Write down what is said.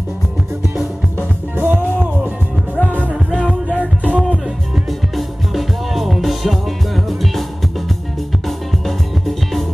Oh, right around that corner, I'm going southbound.